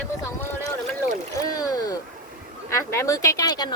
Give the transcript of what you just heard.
มือสองมือเร็วเดี๋ยวมันหล่นเออ อ่ะแบมือใกล้ๆกันหน่อย